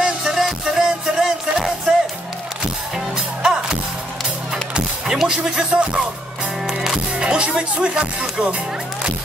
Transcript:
Ręce, ręce, ręce, ręce, ręce! A! Nie musi być wysoko! Musi być słychać tylko.